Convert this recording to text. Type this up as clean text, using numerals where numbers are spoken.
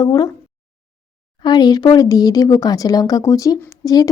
গুঁড়ো। আর এরপর দিয়ে দেবো কাঁচা লঙ্কা কুচি। যেহেতু